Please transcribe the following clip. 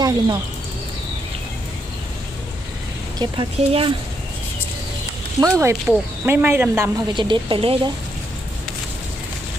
พี่น้อง เก็บผักเทยา มือข่อยปลูกใหม่ๆ ดำๆ ข่อยก็จะเด็ดไปเลยเด้อ